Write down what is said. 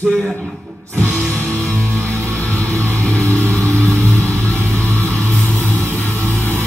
Yeah.